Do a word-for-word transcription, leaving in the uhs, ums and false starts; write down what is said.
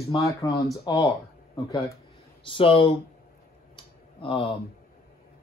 Microns are, okay? So, um,